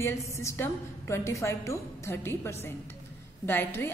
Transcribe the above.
System 25 to 30%. Dietary